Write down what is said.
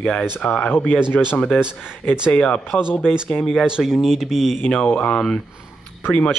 Guys. I hope you guys enjoy some of this. It's a puzzle-based game, you guys, so you need to be, pretty much